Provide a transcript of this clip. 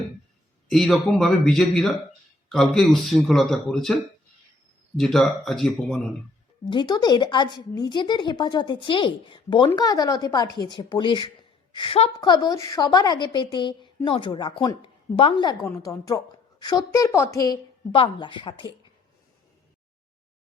এই রকমভাবে বিজেপিরা কালকেই উচ্ছৃঙ্খলতা করেছেন, যেটা আজকে প্রমাণ হলো। ধৃতদের আজ নিজেদের হেফাজতে চেয়ে বনগাঁ আদালতে পাঠিয়েছে পুলিশ। সব খবর সবার আগে পেতে নজর রাখুন বাংলার গণতন্ত্র, সত্যের পথে বাংলার সাথে।